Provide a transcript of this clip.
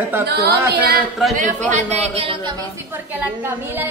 No, mira, pero fíjate que lo que a mí sí, porque la Camila.